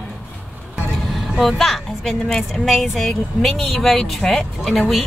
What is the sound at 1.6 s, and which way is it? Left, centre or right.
A woman's voice, centre.